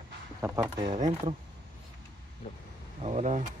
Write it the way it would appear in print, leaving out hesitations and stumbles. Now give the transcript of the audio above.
La parte de adentro. Ahora.